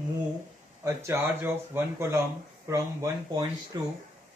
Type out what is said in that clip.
Move a charge of 1 coulomb from one point to